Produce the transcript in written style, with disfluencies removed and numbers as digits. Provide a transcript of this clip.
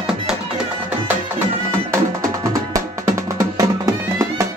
(no speech)